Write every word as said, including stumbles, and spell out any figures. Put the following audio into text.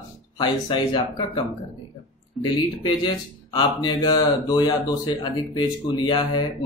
File size आपका कम कर देगा। डिलीट पेजेस, आपने अगर दो या दो से अधिक पेज को लिया है।